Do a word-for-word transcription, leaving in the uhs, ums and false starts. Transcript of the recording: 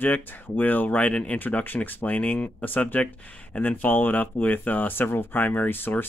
We'll write an introduction explaining a subject and then follow it up with uh, several primary sources.